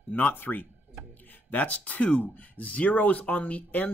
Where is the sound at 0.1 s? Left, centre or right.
Left.